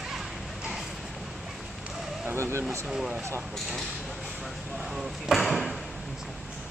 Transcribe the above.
هذا زي ما سوى صاحبك، ها؟